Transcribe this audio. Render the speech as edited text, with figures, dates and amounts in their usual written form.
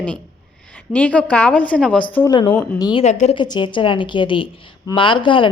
నీకు కావలసిన వస్తువులను నీ దగ్గరికి చేర్చడానికి అది మార్గాలను.